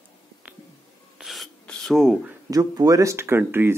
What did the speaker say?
सो जो poorest countries.